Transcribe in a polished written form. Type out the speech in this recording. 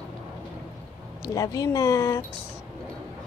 Love you, Max.